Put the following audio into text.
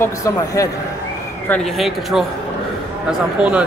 Focused on my head, trying to get hand control as I'm pulling on.